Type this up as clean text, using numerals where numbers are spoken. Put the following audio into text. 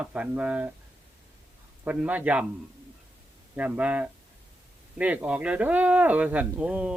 ฝันว่า เพิ่นมาย้ำว่า เลขออกแล้วเด้อว่าซั่น โอ้